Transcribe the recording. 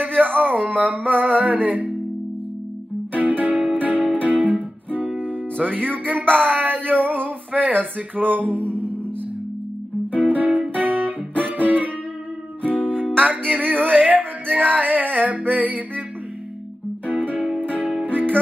You all my money so you can buy your fancy clothes. I give you everything I have, baby.